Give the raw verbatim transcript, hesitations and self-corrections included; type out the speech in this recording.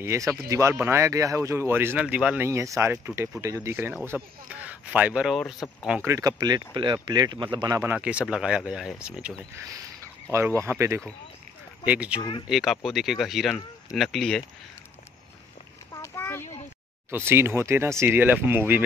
ये सब दीवार बनाया गया है, वो जो ओरिजिनल दीवार नहीं है, सारे टूटे फूटे जो दिख रहे हैं ना, वो सब फाइबर और सब कंक्रीट का प्लेट प्लेट मतलब बना बना के सब लगाया गया है इसमें जो है। और वहाँ पे देखो एक झूल, एक आपको दिखेगा हिरन, नकली है। तो सीन होते ना serial of movie में।